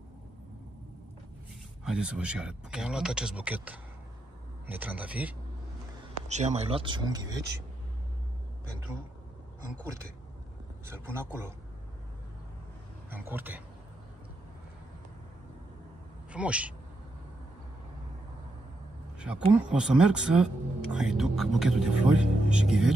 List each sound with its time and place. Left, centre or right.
1.9 s speech: centre
6.2 s speech: right
10.9 s speech: centre
13.1 s speech: centre
16.3 s speech: centre
19.1 s speech: centre